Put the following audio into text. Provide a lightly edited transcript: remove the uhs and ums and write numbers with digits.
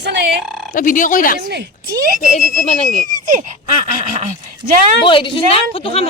তই ভিডিঅ' কৰি থাক, তই এডিট কৰিব নালাগে। বহি দিছোন না ফটো খাম।